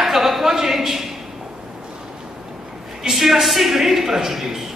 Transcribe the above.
Acabar com a gente. Isso era segredo para judeus.